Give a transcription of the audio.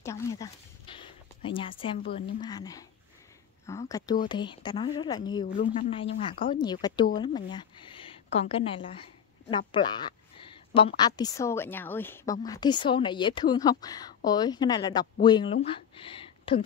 Trong người ta ở nhà xem vườn Nhung Hà này. Đó, cà chua thì ta nói rất là nhiều luôn, năm nay Nhung Hà có nhiều cà chua lắm mà nhà. Còn cái này là độc lạ, bông atiso cả nhà ơi, bông atiso này dễ thương không? Ôi, cái này là độc quyền luôn á. Thường.